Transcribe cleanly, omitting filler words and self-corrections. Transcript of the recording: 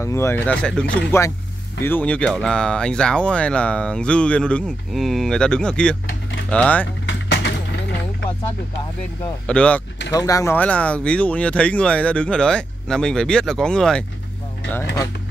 Người người ta sẽ đứng xung quanh. Ví dụ như kiểu là anh giáo hay là Dư kia nó đứng, người ta đứng ở kia. Đấy. Bên này quan sát được cả hai bên cơ. Được, không đang nói là ví dụ như thấy người ta đứng ở đấy là mình phải biết là có người. Đấy, hoặc.